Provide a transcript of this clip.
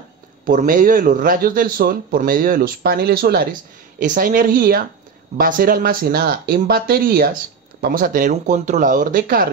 Por medio de los rayos del sol, por medio de los paneles solares. Esa energía va a ser almacenada en baterías. Vamos a tener un controlador de carga.